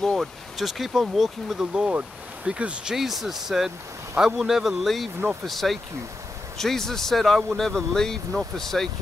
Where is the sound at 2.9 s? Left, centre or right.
Centre.